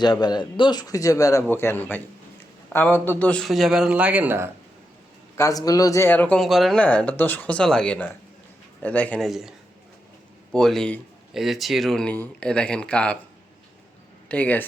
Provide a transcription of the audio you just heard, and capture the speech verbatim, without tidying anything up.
বেড়ায়। দোষ খুঁজে বেড়াবো কেন ভাই? আমার তো দোষ খুঁজে বেড়ানো লাগে না। কাজগুলো যে এরকম করে না, এটা দোষ খোঁজা লাগে না। এ দেখেন, এই যে পলি, এই যে চিরুনি, এই দেখেন কাপ, ঠিক আছে।